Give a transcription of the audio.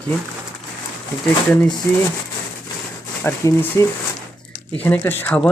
কি এটা একটা নিছি, আর কি নিছি, এখানে একটা সাবান।